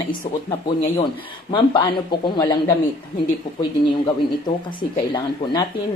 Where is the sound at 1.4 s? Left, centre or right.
Left.